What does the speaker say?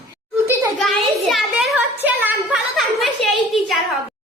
ছুটি থাকে। গাইস, যাদের হচ্ছে লাক ভালো থাকবে সেই টিচার হবে।